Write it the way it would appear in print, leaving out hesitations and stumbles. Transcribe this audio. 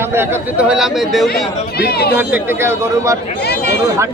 আমরা একত্রিত হইলাম এই দেউলি বিলকিস জাহান টেকনিক্যাল গরুর হাট।